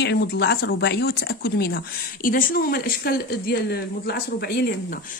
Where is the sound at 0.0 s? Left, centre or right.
Left.